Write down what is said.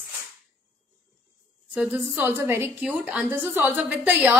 So this is also very cute, and this is also with the ear.